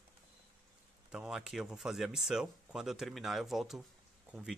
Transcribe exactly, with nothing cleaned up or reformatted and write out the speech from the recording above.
Então aqui eu vou fazer a missão. Quando eu terminar, eu volto com o vídeo.